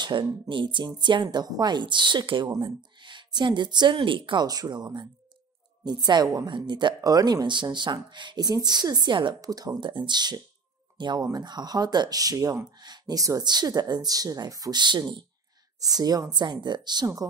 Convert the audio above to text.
晨，你已经将你的话语赐给我们，将你的真理告诉了我们。你在我们你的儿女们身上已经赐下了不同的恩赐，你要我们好好的使用你所赐的恩赐来服侍你，使用在你的圣工。